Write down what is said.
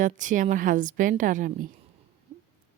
যাচ্ছি আমার হাজব্যান্ড আর আমি।